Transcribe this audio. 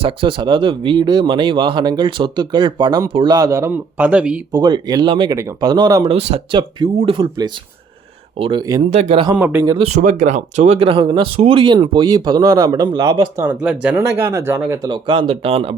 Success, அதாவது வீடு, மனை, வாகனங்கள், சொத்துக்கள், பணம், பொருளாதாரம், பதவி, புகழ் எல்லாமே கிடைக்கும். 11ஆம் இடம் such a beautiful place. ஒரு எந்த கிரகம் அப்படிங்கிறது சுபகிரகம். சுபகிரகம்னா சூரியன் போய் 11ஆம் இடம் லாபஸ்தானத்தில் ஜனனகான ஜானகத்தில் உட்காந்துட்டான்.